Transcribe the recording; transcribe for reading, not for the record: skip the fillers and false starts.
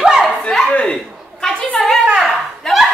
Seke. Kati no laba.